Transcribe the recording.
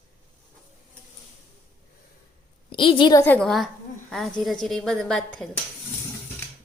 ઈ zero થઈ ગયો. હા, 0 0 એ બધું બાદ થઈ ગયું.